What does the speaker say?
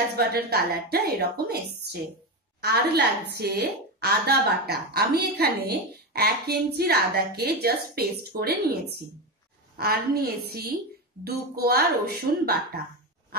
Butter কালারটা এরকম এসছে। আর লাগছে আদা বাটা। আমি এখানে 1 ইঞ্চির আদাকে জাস্ট পেস্ট করে নিয়েছি। আর নিয়েছি 2 কোয়া রসুন বাটা।